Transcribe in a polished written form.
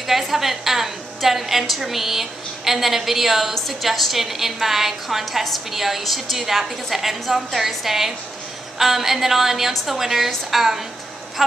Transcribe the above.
You guys haven't done an enter me and then a video suggestion in my contest video, you should do that because it ends on Thursday. And then I'll announce the winners.